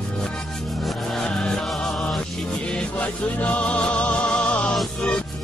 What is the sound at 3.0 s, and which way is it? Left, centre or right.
Music, centre.